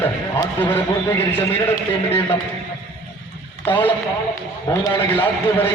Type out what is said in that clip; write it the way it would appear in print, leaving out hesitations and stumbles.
ആദ്യ വര പൂർത്തീകരിച്ച മീനടം ടീമിന്റെ എണ്ണം താളം 3 ആണെങ്കിൽ ആദ്യ വര.